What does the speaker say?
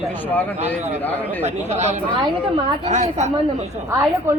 ఆయనతో మాకేం సంబంధం? ఆయన.